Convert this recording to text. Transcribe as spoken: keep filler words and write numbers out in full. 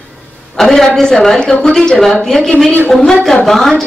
अगर आपने सवाल का खुद ही जवाब दिया कि मेरी उम्मत का बांझ।